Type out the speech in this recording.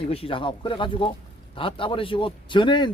이거 시작하고 그래가지고 다 따버리시고 전에.